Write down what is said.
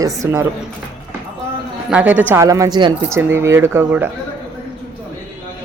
చేస్తున్నారు. నాకైతే చాలా మంచిగా అనిపించింది ఈ వేడుక కూడా.